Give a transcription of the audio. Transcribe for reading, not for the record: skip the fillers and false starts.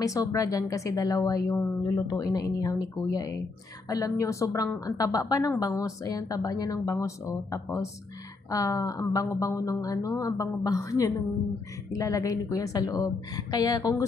May sobra dyan kasi dalawa yung lulutuin na inihaw ni Kuya eh. Alam nyo, sobrang ang taba pa ng bangos. Ayan, taba niya ng bangos oh. Tapos, ang bango-bango ng ano, ang bango-bango niya ng ilalagay ni Kuya sa loob. Kaya kung gusto